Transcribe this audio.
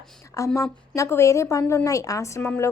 అమ్మ, నాకు వేరే పనులున్నాయి ఆశ్రమంలో.